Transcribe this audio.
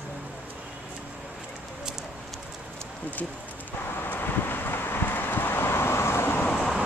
Thank you.